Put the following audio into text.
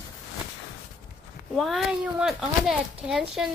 Why you want all the attention?